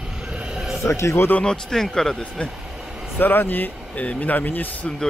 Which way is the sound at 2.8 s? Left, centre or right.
Centre.